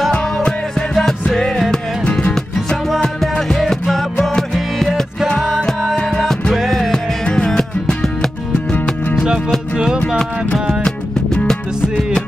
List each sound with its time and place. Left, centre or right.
0.1 s music: centre
2.0 s music: left
2.3 s music: centre
6.5 s music: centre
9.9 s music: centre